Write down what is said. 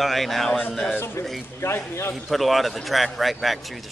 Alan, he put a lot of the track right back through the